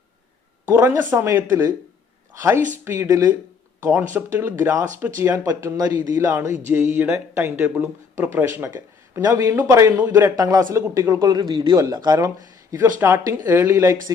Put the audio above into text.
കുറഞ്ഞ സമയത്തിൽ ഹൈ സ്പീഡിൽ കോൺസെപ്റ്റുകൾ ഗ്രാസ്പ് ചെയ്യാൻ പറ്റുന്ന രീതിയിലാണ് ഈ ജെഇഇയുടെ ടൈം ടേബിളും പ്രിപ്പറേഷനൊക്കെ. അപ്പം ഞാൻ വീണ്ടും പറയുന്നു, ഇതൊരു എട്ടാം ക്ലാസ്സിലെ കുട്ടികൾക്കുള്ളൊരു വീഡിയോ അല്ല. കാരണം if you are starting early, like